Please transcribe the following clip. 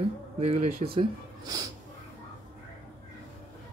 যেগুলো এসেছে।